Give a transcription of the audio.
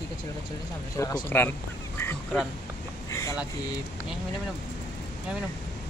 Kecil-kecil ini sambil saya kasih Koko Kran. Minum. Koko Kran. Kita lagi minum minum. Ya minum.